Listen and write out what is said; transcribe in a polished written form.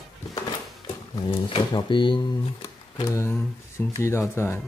小小兵跟星际大战。